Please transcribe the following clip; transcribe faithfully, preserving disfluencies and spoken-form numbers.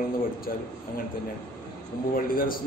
നിന്ന് പഠിച്ചാലും അങ്ങനെ തന്നെയാണ്. മുമ്പ് പള്ളി ദർസ്.